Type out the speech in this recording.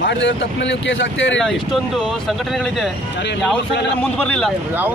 ಮಾಡಿದ್ರೆ ತಪ್ಪ ಮೇಲೆ ನೀವು ಕೇಸ್ ಹಾಕ್ತೇರಿ. ಇಷ್ಟೊಂದು ಸಂಘಟನೆಗಳಿದೆ, ಯಾವ ಸಂಘಟನೆ ಮುಂದೆ ಬರಲಿಲ್ಲ. ಯಾವ.